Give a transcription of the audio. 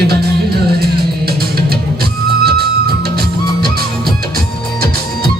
বানাইলো রে।